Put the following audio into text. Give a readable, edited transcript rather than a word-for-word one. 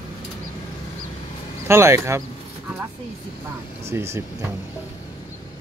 เท่าไหร่ครับ อันละ40 บาท 40ครับ